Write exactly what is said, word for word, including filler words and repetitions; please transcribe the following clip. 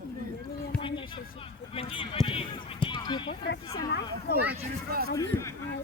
Профессионал? Они.